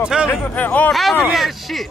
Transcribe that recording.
Having that shit.